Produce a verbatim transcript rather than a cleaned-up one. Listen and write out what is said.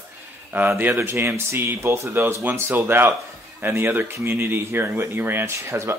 Uh, the other J M C, both of those, one sold out, and the other community here in Whitney Ranch has about